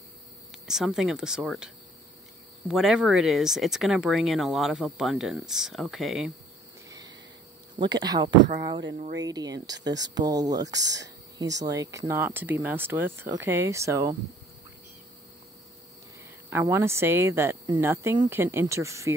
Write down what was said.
Something of the sort. Whatever it is, it's going to bring in a lot of abundance, okay? Look at how proud and radiant this bull looks. He's like not to be messed with, okay? So I want to say that nothing can interfere.